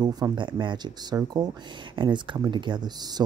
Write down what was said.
From that magic circle, and it's coming together so